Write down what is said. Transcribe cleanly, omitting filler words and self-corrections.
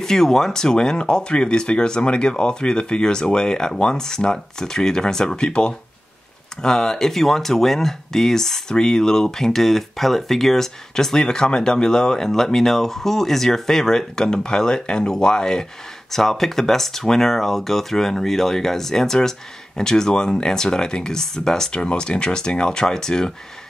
If you want to win all three of these figures, I'm going to give all three of the figures away at once, not to three different separate people. If you want to win these three little painted pilot figures, just leave a comment down below and let me know who is your favorite Gundam pilot and why. So I'll pick the best winner. I'll go through and read all your guys' answers and choose the one answer that I think is the best or most interesting. I'll try to